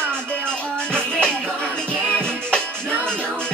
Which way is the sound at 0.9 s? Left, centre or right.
Centre.